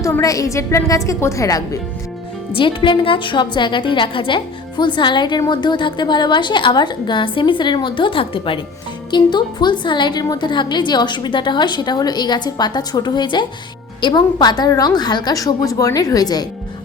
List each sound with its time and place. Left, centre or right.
0.2 s a woman's voice: left
2.6 s a woman's voice: left
9.0 s a woman's voice: left
15.4 s a woman's voice: left